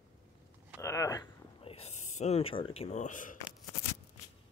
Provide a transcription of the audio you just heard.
My phone charger came off.